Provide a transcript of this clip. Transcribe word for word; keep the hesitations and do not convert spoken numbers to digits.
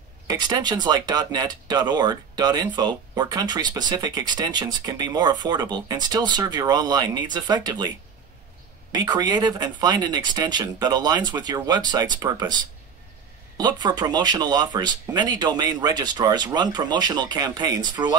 Extensions like dot net, dot org, dot info, or country-specific extensions can be more affordable and still serve your online needs effectively. Be creative and find an extension that aligns with your website's purpose. Look for promotional offers. Many domain registrars run promotional campaigns throughout.